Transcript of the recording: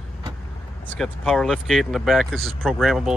It's got the power lift gate in the back. This is programmable.